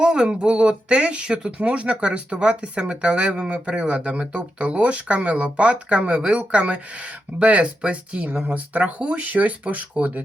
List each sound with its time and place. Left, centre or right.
0.0 s speech: centre